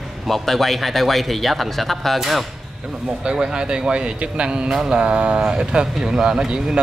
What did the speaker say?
Một tay quay, hai tay quay thì giá thành sẽ thấp hơn phải không? Đúng rồi, một tay quay, hai tay quay thì chức năng nó là ít hơn, ví dụ là nó chỉ nâng.